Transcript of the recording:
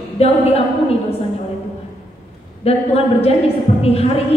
Daud diampuni dosanya oleh Tuhan. Dan Tuhan berjanji seperti hari